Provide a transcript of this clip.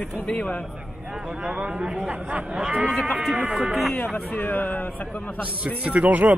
Tombé, ouais. Tout le monde est parti de l'autre côté, ça commence à C'était dangereux.